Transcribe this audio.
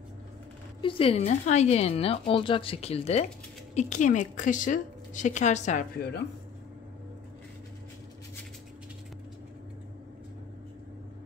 Üzerine her yerine olacak şekilde 2 yemek kaşığı şeker serpiyorum.